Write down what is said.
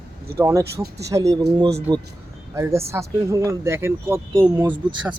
যেটা অনেক শক্তিশালী এবং মজবুত। আর এটা সাসপেনশন দেখেন কত মজবুত।